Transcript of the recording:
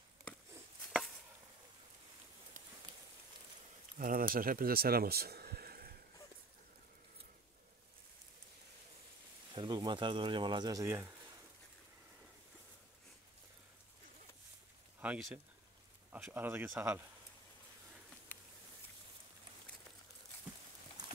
Arkadaşlar hepinize selam olsun. Ben bu mantarı doğrayacağım Allah izin diye. Hangisi? Şu aradaki sakal.